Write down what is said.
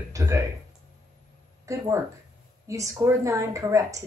Today. Good work. You scored 9 correct.